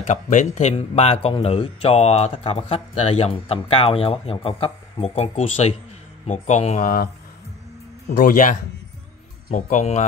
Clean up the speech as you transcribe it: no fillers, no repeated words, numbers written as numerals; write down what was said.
Cập bến thêm 3 con nữ cho tất cả bác khách. Đây là dòng tầm cao nha bác, dòng cao cấp. Một con Kushi, một con Roya, một con.